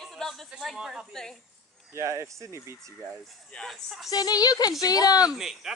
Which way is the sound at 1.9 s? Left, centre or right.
Right.